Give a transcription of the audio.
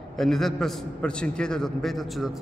E 20% tjetër do të mbetet që do të.